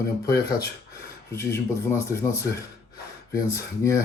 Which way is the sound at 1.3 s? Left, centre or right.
Centre.